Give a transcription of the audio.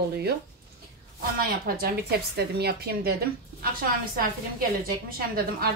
Oluyor. Ondan yapacağım. Bir tepsi dedim yapayım dedim. Akşama misafirim gelecekmiş. Hem dedim.